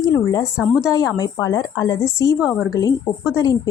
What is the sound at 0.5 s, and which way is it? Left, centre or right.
Speech, centre.